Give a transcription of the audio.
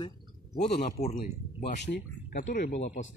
Водонапорной башни, которая была построена.